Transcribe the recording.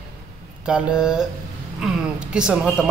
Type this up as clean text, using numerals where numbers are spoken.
काल किसन होता.